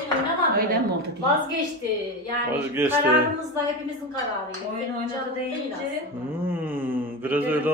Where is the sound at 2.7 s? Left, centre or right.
Centre.